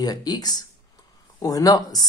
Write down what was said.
X، وهنا.